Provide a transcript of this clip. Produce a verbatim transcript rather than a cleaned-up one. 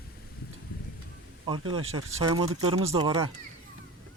Arkadaşlar sayamadıklarımız da var ha.